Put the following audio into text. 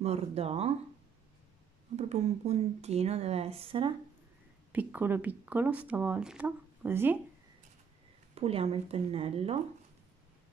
Bordeaux, proprio un puntino deve essere, piccolo piccolo stavolta, così. Puliamo il pennello.